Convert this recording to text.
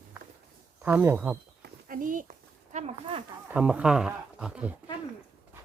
ถ้ำอย่างครับ อันนี้ถ้ำมะค่าค่ะ ถ้ำมะค่าโอเค ถ้ำ